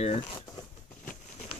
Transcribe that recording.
Here.